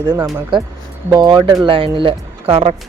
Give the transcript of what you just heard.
ഇത് നമുക്ക് ബോർഡർ ലൈനിൽ കറക്റ്റ്.